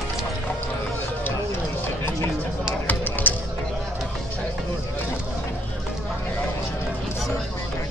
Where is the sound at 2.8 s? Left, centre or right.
Left.